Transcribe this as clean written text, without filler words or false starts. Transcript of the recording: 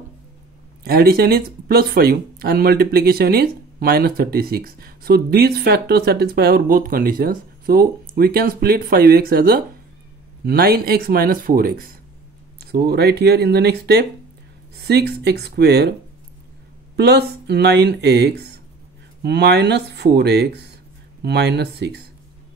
Addition is plus 5 and multiplication is minus 36. So these factors satisfy our both conditions. So we can split 5x as a 9x minus 4x. So right here in the next step, 6x square plus 9x minus 4x minus 6.